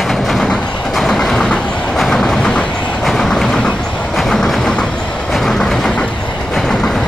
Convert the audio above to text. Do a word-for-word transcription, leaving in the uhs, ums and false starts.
(no speech)